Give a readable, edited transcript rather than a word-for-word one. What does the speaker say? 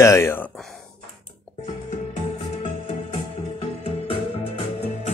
Yeɛya.